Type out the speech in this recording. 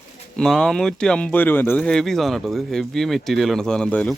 450 രൂപേന്റെ. ഇത് ഹെവി സാധനം കേട്ടോ. ഇത് ഹെവി മെറ്റീരിയലാണ് സാധനം എന്തായാലും.